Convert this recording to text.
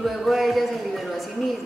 Luego ella se liberó a sí misma.